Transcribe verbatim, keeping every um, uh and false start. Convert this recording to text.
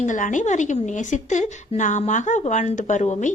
நீங்கள் அனைவரையும் நேசித்து நாமாக வாழ்ந்து வருவோமே.